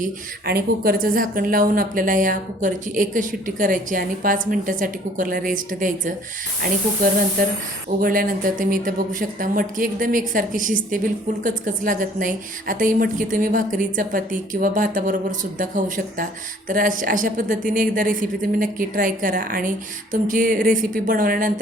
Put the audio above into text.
आणि कुकरचं झाकण लावून आपल्याला या कुकरची एकच शिट्टी करायची आणि 5 मिनटासाठी कुकरला रेस्ट द्यायचं. आणि कुकर नंतर उघडल्यानंतर तुम्ही इथं बघू शकता, मटकी एकदम एकसारखी शिजते, बिलकुल कचकच लागत नाही. आता ही मटकी तुम्ही भाकरी, चपाती किंवा भाताबरोबर सुद्धा खाऊ शकता. तर अशा पद्धतीने एकदा रेसिपी तुम्ही नक्की ट्राय करा आणि तुमची रेसिपी बनवल्यानंतर.